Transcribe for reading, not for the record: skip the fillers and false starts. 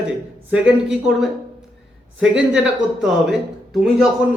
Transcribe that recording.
Second কি করবে? Second যেটা করতে হবে, তুমি যখন